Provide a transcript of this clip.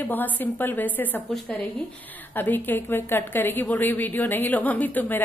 बहुत simple way से सब कुछ करेगी। अभी केक वेक कट करेगी, बोल रही वीडियो नहीं लो मम्मी तुम मेरा।